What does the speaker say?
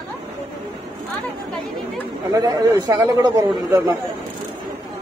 അണ്ണാ, ശകലം കൂടെ പുറകോട്ട് എടുത്തേ.